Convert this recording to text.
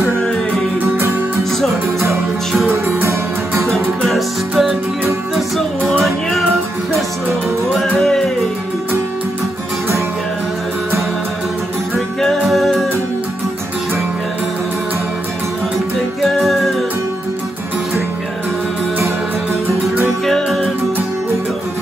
Drink. So to tell the truth, the best spent youth is the one you piss away. Drinking, drinking, drinking, not thinking. Drinking, drinking, we'll go.